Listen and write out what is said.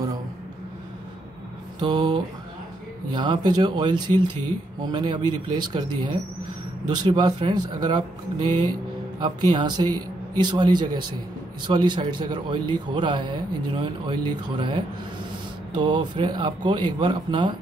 हो रहा हो। तो यहाँ पे जो ऑयल सील थी वो मैंने अभी रिप्लेस कर दी है। दूसरी बात फ्रेंड्स, अगर आपने आपके यहाँ से इस वाली जगह से, इस वाली साइड से अगर ऑयल लीक हो रहा है, engine oil leak हो रहा है, तो फिर आपको एक बार अपना